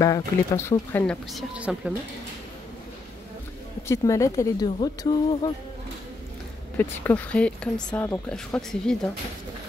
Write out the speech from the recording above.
Que les pinceaux prennent la poussière tout simplement. La petite mallette, elle est de retour. Petit coffret comme ça, donc je crois que c'est vide, hein.